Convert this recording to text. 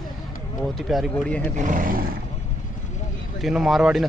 बहुत ही प्यारी घोड़ियाँ हैं तीनों, तीनों मारवाड़ी।